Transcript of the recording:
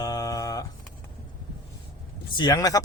เสียงนะครับ